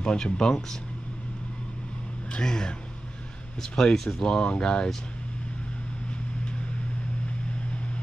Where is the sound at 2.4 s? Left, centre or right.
Centre.